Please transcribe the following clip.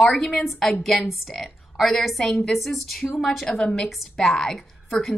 Arguments against it are they're saying this is too much of a mixed bag for